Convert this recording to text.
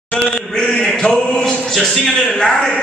Your rhythm in your toes. Just sing a little louder.